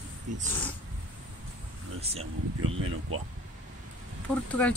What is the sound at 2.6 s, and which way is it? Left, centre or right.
Speech, right.